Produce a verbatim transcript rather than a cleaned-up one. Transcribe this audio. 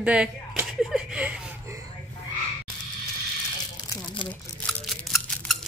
Day. Hang on, let me.